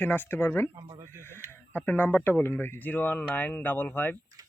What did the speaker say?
এখানে আসতে পারবেন। আপনার নাম্বারটা বলেন ভাই। 01955।